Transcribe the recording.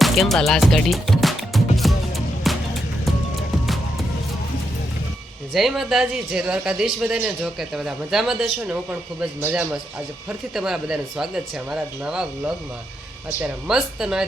કેમ બા લાશ કાઢી? જય માતાજી, જય દ્વારકાધીશ બધાને. જો કે તમે બધા મજામાં દશો ને હું પણ ખૂબ જ મજામાં છું. આજે ફરીથી તમારા બધાને સ્વાગત છે અમારા નવા વ્લોગમાં. અત્યારે મસ્ત નાઈ.